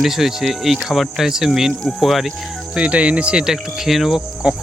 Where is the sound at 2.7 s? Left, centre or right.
Right.